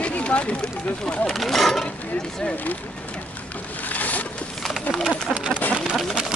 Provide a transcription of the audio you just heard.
Dessert.